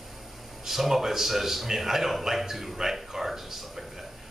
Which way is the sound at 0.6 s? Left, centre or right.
Centre.